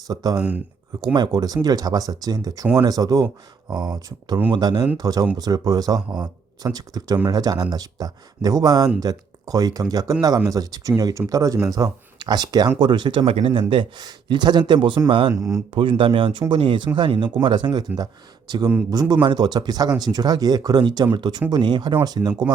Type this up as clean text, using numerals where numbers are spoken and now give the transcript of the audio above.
그 꼬마였고 승기를 잡았었지. 근데 중원에서도 돌문보다는 더 좋은 모습을 보여서 선취 득점을 하지 않았나 싶다. 근데 후반 이제 거의 경기가 끝나가면서 집중력이 좀 떨어지면서 아쉽게 한 골을 실점하긴 했는데 1차전 때 모습만 보여준다면 충분히 승산이 있는 꼬마라 생각이 든다. 지금 무승부만 해도 어차피 4강 진출하기에 그런 이점을 또 충분히 활용할 수 있는 꼬마.